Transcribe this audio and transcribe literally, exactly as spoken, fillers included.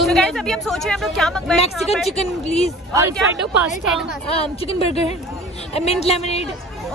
तो गाइस अभी हम सोच रहे हैं हम लोग क्या मंगवाएं। Mexican chicken please, Alfredo pasta, chicken burger, mint lemonade.